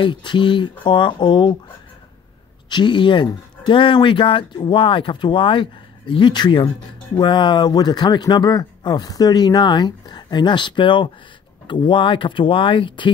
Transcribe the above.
Nitrogen. Then we got Y, capital Y, yttrium, with atomic number of 39, and that's spelled Y, capital Y,